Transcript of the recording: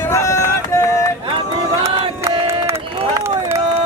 Happy birthday to you.